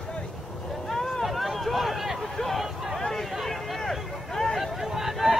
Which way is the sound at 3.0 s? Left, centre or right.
Centre.